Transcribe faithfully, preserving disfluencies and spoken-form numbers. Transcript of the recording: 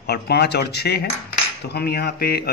और पाँच और छः है। तो हम यहाँ पे।